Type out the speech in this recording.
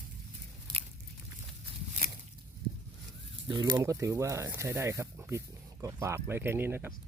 โดยรวมก็ถือว่าใช้ได้ครับพริกก็ฝากไว้แค่นี้นะครับ